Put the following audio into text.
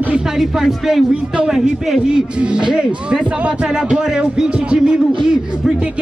Freestyle faz feio, então é Ribéry. Ei, nessa batalha agora eu vim te diminuir. Porque